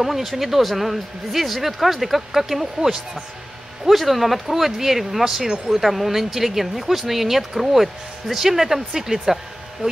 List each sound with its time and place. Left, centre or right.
0.0 s speech: centre
3.9 s speech: centre